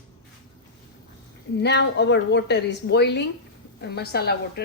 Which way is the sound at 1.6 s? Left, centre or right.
Left.